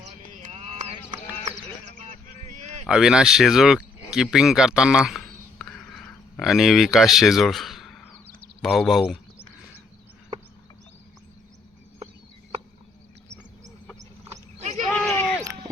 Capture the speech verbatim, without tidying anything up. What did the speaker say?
Avinash Shejul keeping करताना आणि विकास शेजूळ भाऊ भाऊ.